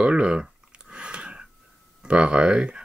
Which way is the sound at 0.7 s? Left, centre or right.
Centre.